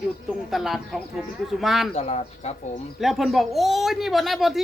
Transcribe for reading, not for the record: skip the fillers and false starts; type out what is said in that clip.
อยู่ตรงตลาดของถมกุสุมาน ตลาดครับผม แล้วเพิ่นบอกโอ้ยนี่บ่นายบอที